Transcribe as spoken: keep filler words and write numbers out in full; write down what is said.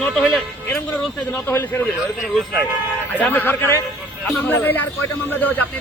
নত হইলে এরকম কোনো রুলস নাই যে নত হইলে ছেড়ে দেবো, এরকম কোনো রুলস নাই। এটা আমি সরকারে মামলা খাইলে আর কয়টা মামলা দেওয়া যায় আপনি?